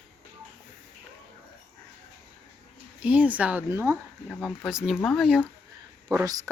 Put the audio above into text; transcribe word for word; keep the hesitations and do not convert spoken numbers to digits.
І заодно я вам познімаю, порозказую.